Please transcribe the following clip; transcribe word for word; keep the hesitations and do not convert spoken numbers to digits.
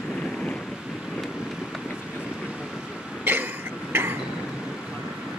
(no speech)